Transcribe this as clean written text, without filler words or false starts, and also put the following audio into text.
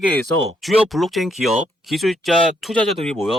세계에서 주요 블록체인 기업, 기술자, 투자자들이 모여